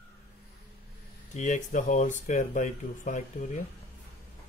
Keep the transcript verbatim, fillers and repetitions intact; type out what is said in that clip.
T x the whole square by two factorial.